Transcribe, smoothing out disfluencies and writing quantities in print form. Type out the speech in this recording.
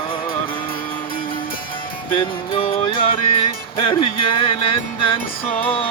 Ben o yarı her gelenden.